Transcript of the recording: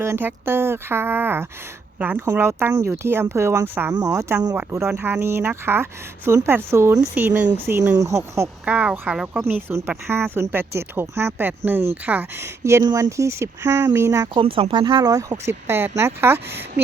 ริญแท็กเตอร์ค่ะ ร้านของเราตั้งอยู่ที่อำเภอวังสามหมอจังหวัดอุดรธานีนะคะ 0804141669 ค่ะ แล้วก็มี 0850876581 ค่ะ เย็นวันที่ 15 มีนาคม 2568 นะคะมี